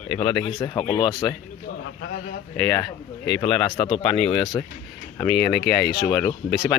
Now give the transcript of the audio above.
এইফালে দেখিছে সকলো আছে। এয়া এইফালে ৰাস্তাটো পানী হৈ আছে। আমি এনেকৈ আহিছোঁ বাৰু, বেছি পানী।